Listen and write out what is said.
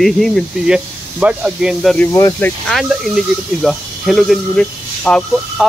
ही मिलती है, but again the reverse light and the indicator is a halogen unit. आपको।